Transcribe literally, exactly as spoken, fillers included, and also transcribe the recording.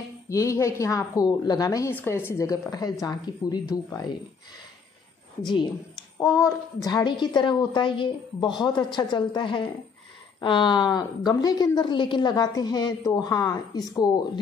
यही है कि हाँ, आपको लगाना ही इसको ऐसी जगह पर है जहाँ की पूरी धूप आए जी। और झाड़ी की तरह होता है ये, बहुत अच्छा चलता है। आ, गमले के अंदर लेकिन लगाते हैं तो हाँ, इसको।